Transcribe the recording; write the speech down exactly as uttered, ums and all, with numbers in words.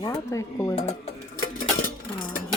Коли ви